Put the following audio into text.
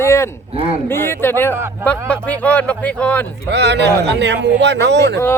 ยน มีแต่เนี่ยบักพริกอ่อน บักพริกอ่อน เออ อันนี้แหนมหมูบ้านเฮาเนี่ย